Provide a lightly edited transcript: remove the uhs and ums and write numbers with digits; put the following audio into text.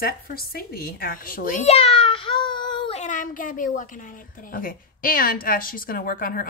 Set for Saidee, actually. Yahoo! And I'm going to be working on it today. Okay, and she's going to work on her